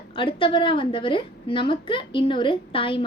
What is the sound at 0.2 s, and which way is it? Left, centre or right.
Speech, left.